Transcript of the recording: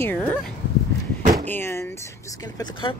Here, and I'm just going to put the car.